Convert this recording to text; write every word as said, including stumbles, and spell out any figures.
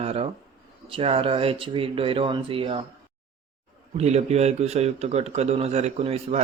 चार H V डेरॉन्झिया. पुढील P Y Q संयुक्त गट क दोन हजार एकोणवीस.